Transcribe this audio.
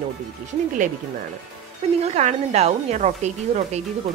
Notification നിങ്ങൾക്ക് ലഭിക്കുന്നതാണ്. അപ്പം നിങ്ങൾ കാണുന്നുണ്ടാവും ഞാൻ റൊട്ടേറ്റ് ചെയ്ത് റൊട്ടേറ്റ് ചെയ്ത്.